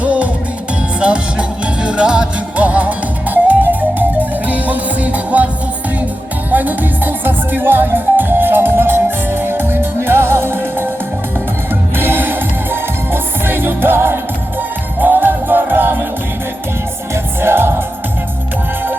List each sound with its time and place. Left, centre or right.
0.0 s music: centre
6.5 s music: right
11.9 s music: right
17.4 s music: right